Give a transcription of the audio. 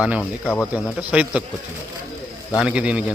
బాగానే ఉంది. కాకపోతే ఏంటంటే సైజు తక్కువ వచ్చింది. దానికి దీనికి.